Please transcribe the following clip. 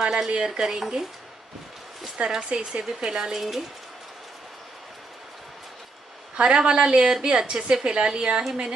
वाला लेयर करेंगे, इस तरह से इसे भी फैला लेंगे। हरा वाला लेयर भी अच्छे से फैला लिया है मैंने।